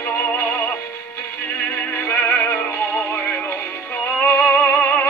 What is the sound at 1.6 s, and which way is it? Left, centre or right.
Music, left.